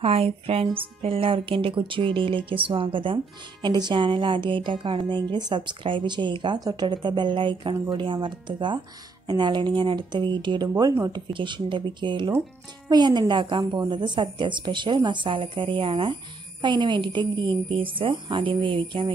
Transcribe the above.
Hi friends, എല്ലാവർക്കും എന്റെ കൊച്ചു വീഡിയോയിലേക്ക് സ്വാഗതം. എന്റെ ചാനൽ ആദ്യമായിട്ടാണ് കാണുന്നതെങ്കിൽ സബ്സ്ക്രൈബ് ചെയ്യുക, തൊട്ടടുത്ത ബെല്ലൈക്കണും കൂടി അമർത്തുക. എന്നാലാണ് ഞാൻ അടുത്ത വീഡിയോ ഇടുമ്പോൾ നോട്ടിഫിക്കേഷൻ ലഭിക്കുകയുള്ളൂ. അപ്പോൾ ഞാൻ ഉണ്ടാക്കാൻ പോകുന്നത് സദ്യ സ്പെഷ്യൽ മസാലക്കറിയാണ്. അപ്പോൾ അതിന് വേണ്ടിയിട്ട് ഗ്രീൻ പീസ് ആദ്യം വേവിക്കാൻ